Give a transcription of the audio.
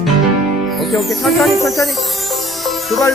오케이, 오케이. 천천히, 천천히. 두 발.